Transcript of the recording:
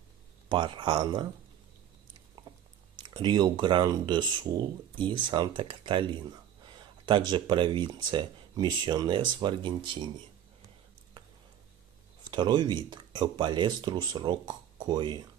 Парана, Рио-Гранде-Сул и Санта-Каталина, а также провинция Миссионес в Аргентине. Второй вид – Эупалеструс роккои.